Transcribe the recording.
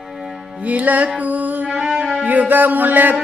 ఇలకు యుగములకు.